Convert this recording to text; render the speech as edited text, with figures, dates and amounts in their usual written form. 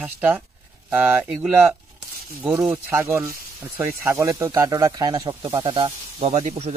ঘাসটা এগুলা গরু ছাগল, সরি ছাগলে তো কাটোটা খায় না, শক্ত পাতাটা, গবাদি পশু।